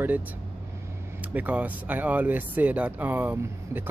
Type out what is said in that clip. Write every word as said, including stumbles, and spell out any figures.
It because I always say that um the.